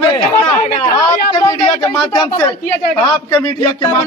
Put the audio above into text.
आपके मीडिया के माध्यम से, आपके मीडिया के माध्यम।